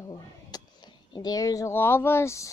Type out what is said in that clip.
And there's lava.